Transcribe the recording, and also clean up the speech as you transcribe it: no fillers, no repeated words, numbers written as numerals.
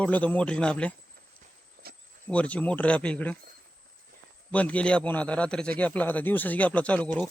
सोडलं तर मोटरीनं आपल्या वरची मोटर आहे आपल्या इकडे बंद केली आपण. आता रात्रीच्या गॅपला, आता दिवसाच्या गॅपला चालू करू.